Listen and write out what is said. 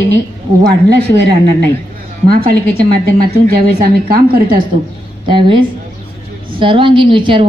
वाढल्याशिवाय राहणार नाही. महापालिकेच्या माध्यमातून ज्यावेळेस आम्ही काम करीत असतो त्यावेळेस सर्वांगीण विचार.